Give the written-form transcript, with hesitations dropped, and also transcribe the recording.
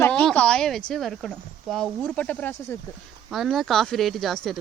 பண்ணி காய வச்சு வறுக்கணும். ஊர்பட்ட ப்ராசஸ் இருக்கு. அதனால காஃபி ரேட்டு ஜாஸ்தியாக.